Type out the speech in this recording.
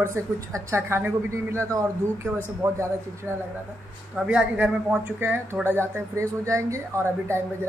से कुछ अच्छा खाने को भी नहीं मिला था और धूप की वजह से बहुत ज़्यादा चिड़चिड़ा लग रहा था। तो अभी आके घर में पहुंच चुके हैं, थोड़ा जाते हैं फ्रेश हो जाएंगे। और अभी टाइम बज रहा।